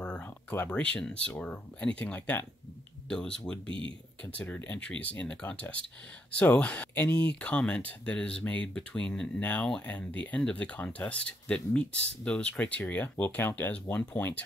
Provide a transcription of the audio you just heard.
collaborations or anything like that. Those would be considered entries in the contest. So any comment that is made between now and the end of the contest that meets those criteria will count as 1 point.